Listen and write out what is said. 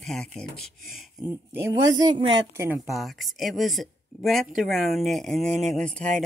Package. It wasn't wrapped in a box. It was wrapped around it, and then it was tied